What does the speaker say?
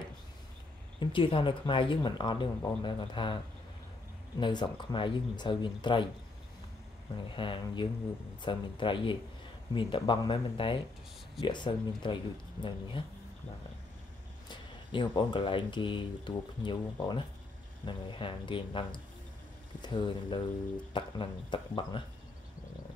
ខ្ញុំជឿថានៅខ្មែរយើងមិនអត់ទេបងប្អូន មិនគាត់ថានៅស្រុកខ្មែរយើងមិនសូវមានត្រីហ្នឹង ហាងយើងគឺមិនសូវមានត្រីទេ មានតែបឹងមែន តែវាអត់សូវមានត្រីដូចនៅនេះណា។ បាទ នេះបងប្អូន កន្លែងគេទទួលភ្ញៀវបងប្អូនណា ហ្នឹងហើយ ហាងគេហ្នឹងគេធ្វើនៅលើទឹកហ្នឹង ទឹកបឹងណា។